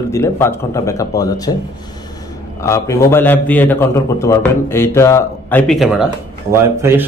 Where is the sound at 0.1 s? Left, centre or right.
Centre.